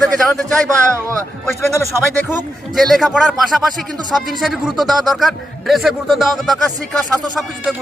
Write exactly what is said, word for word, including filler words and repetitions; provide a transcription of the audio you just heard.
জানাতে চাই বা ওয়েস্ট বেঙ্গলের সবাই দেখুক যে লেখাপড়ার পাশাপাশি কিন্তু সব জিনিসেরই গুরুত্ব দেওয়া দরকার, ড্রেসে গুরুত্ব দেওয়া দরকার, শিক্ষা, স্বাস্থ্য সব কিছুতে।